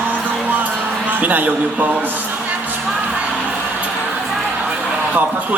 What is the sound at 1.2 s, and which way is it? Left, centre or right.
Speech, right.